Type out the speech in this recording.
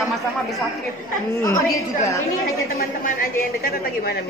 Sama-sama habis sakit. Oh, dia juga. Ini hanya teman-teman aja yang dekat atau gimana?